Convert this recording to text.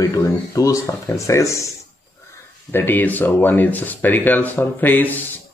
Between two surfaces, that is, one is spherical surface.